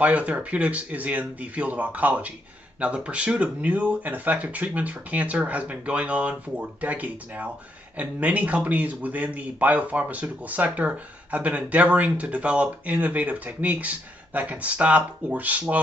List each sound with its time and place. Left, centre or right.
0.0 s speech: right